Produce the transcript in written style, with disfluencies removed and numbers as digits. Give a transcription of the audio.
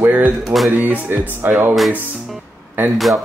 Wear one of these, I always end up